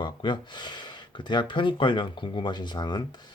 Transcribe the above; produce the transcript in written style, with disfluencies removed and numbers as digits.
같고요. 그 대학 편입 관련 궁금하신 사항은